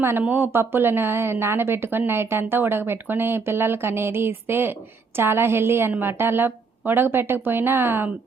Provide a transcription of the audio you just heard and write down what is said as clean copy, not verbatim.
మనము పప్పులను నానబెట్టుకొని నైట్ అంతా ఉడకబెట్టుకొని పిల్లలకి అనేది ఇస్తే చాలా హెల్దీ అనమాట. అలా ఉడకపెట్టకపోయినా.